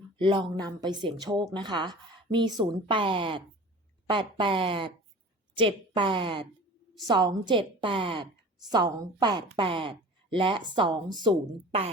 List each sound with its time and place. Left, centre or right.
0.2 s a woman's voice: right